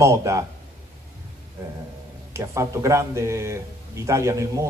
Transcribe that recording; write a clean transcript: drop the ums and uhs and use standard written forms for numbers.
Moda, che ha fatto grande l'Italia nel mondo.